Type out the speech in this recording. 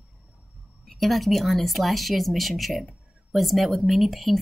If I can be honest, last year's mission trip was met with many painful